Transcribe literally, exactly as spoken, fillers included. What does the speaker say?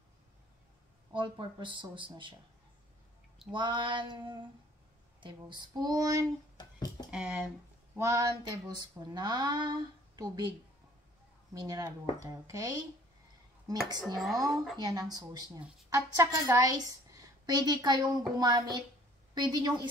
All-purpose sauce na siya. One tablespoon and one tablespoon na tubig. Mineral water, okay? Mix nyo. Yan ang sauce nyo. At saka guys, pwede kayong gumamit, pwede nyong.